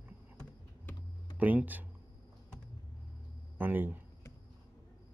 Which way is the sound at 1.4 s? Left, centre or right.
Centre.